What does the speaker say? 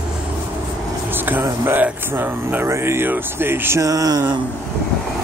Just coming back from the radio station.